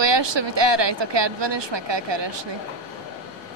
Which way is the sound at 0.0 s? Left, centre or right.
Right.